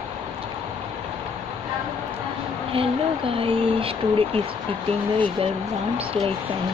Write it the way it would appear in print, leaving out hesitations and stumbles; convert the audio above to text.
Hello guys, today is eating eagle brands like.